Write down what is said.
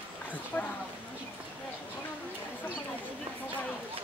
そこだ。そこにちびっこがいる。